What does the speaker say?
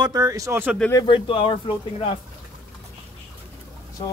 Water is also delivered to our floating raft. So